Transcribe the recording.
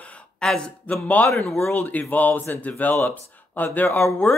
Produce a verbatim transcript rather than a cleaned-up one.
As the modern world evolves and develops, uh, there are words.